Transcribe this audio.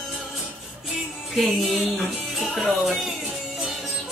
괜히 부끄러워가지고.